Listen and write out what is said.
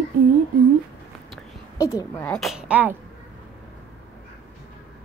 It didn't work. Hey.